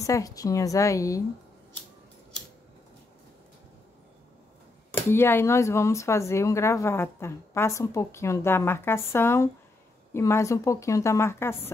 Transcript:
Certinhas aí. E aí, nós vamos fazer um gravata. Passa um pouquinho da marcação e mais um pouquinho da marcação.